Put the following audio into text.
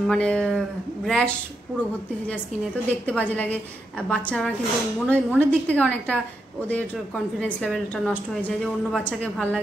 মানে র্যাশ পুরো ভর্তি হয়ে যায় স্কিনে, তো দেখতে বাজে লাগে। বাচ্চারা কিন্তু মনের দিক থেকে অনেকটা ওদের কনফিডেন্স লেভেলটা নষ্ট হয়ে যায়, যে অন্য বাচ্চাকে ভাল লাগে।